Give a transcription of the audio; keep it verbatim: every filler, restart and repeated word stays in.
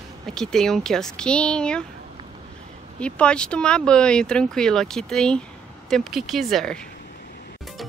Aqui tem um quiosquinho e pode tomar banho tranquilo, aqui tem tempo que quiser.